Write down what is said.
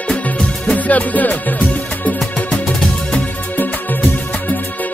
بزاف بزاف.